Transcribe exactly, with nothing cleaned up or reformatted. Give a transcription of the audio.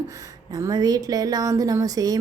நம்ம வீட்டில் எல்லாம் வந்து நம்ம செய்ய.